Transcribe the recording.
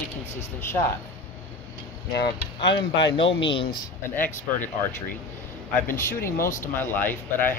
Consistent shot. Now, I'm by no means an expert at archery. I've been shooting most of my life, but I